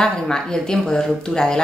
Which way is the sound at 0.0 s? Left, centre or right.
Centre.